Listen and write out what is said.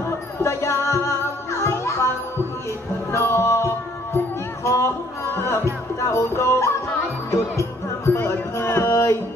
จะยาม ฟังพี่เถิดนอ ที่ขอห้ามเจ้าจงหยุดห้ามเปิดเผย